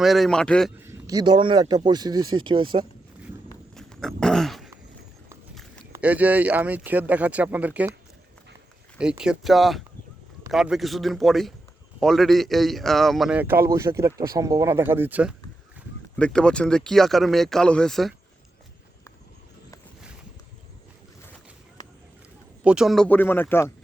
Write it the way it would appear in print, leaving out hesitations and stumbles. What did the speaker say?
এই মাঠে কি ধরনের একটা পরিস্থিতির সৃষ্টি হয়েছে। এই যে আমি ক্ষেত দেখাচ্ছি আপনাদেরকে, এই ক্ষেতটা কাটবে কিছুদিন পরেই। অলরেডি এই মানে কালবৈশাখীর একটা সম্ভাবনা দেখা দিচ্ছে। দেখতে পাচ্ছেন যে কি আকারে মেঘ কালো হয়েছে, প্রচণ্ড পরিমাণ একটা।